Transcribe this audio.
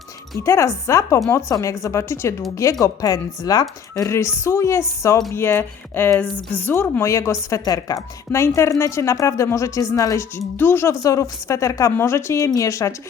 I teraz za pomocą, jak zobaczycie, długiego pędzla rysuję sobie wzór mojego sweterka. Na internecie naprawdę możecie znaleźć dużo wzorów sweterka, możecie je mieszać.